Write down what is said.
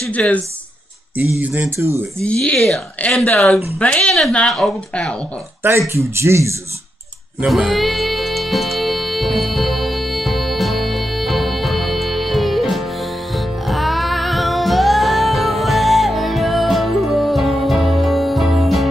She just eased into it. Yeah, and the band is not overpowering her. Thank you, Jesus. Never mind.